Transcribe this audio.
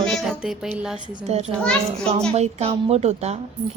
खाते पहिला सीझन. तर तो आंबा इतका आंबट होता.